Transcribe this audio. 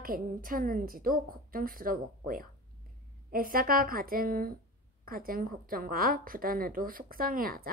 괜찮은지도 걱정스러웠고요. 엘사가 갖은 걱정과 부담으로 속상해하자.